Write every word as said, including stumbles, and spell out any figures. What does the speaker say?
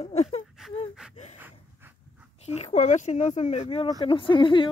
Hijo, a ver si no se me vio lo que no se me vio.